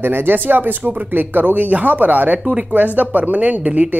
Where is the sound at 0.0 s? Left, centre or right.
Right.